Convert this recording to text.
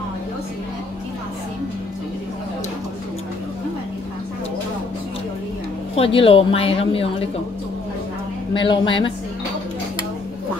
有時咧，你話閃唔重要，好重要，因為你睇需要呢樣嘢。開始糯米咁樣呢個，唔係糯米咩？